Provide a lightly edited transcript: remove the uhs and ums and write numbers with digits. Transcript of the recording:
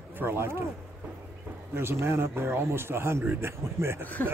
For a lifetime. There's a man up there almost 100 that we met.